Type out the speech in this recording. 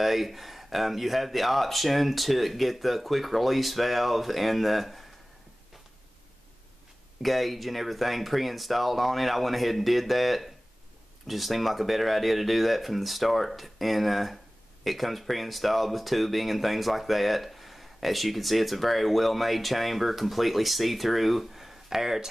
You have the option to get the quick release valve and the gauge and everything pre-installed on it. I went ahead and did that. Just seemed like a better idea to do that from the start, and it comes pre-installed with tubing and things like that. As you can see, it's a very well-made chamber, completely see-through, airtight.